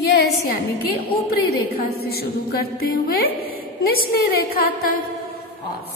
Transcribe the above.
Yes, यानी कि ऊपरी रेखा से शुरू करते हुए निचली रेखा तक। और।